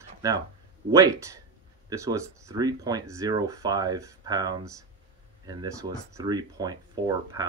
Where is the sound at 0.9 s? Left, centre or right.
Centre.